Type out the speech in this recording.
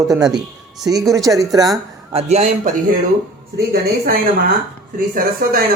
అవుతున్నది. శ్రీ గురు చరిత్ర అధ్యాయం 17. శ్రీ గణేశాయ నమః. శ్రీ సరస్వతాయ.